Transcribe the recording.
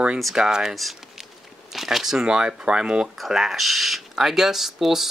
Roaring Skies, X and Y Primal Clash. I guess we'll